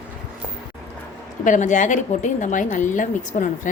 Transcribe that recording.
இப்போ நம்ம ஜாகரி போட்டு இந்த மாதிரி நல்லா மிக்ஸ் பண்ணணும்.